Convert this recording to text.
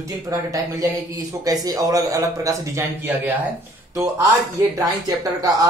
तीन प्रकार के टाइप मिल जाएंगे कि इसको कैसे और अलग अलग प्रकार से डिजाइन किया गया है। तो आज ये ड्राइंग चैप्टर का।